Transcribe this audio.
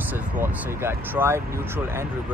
As well. So you got drive, neutral, and reverse.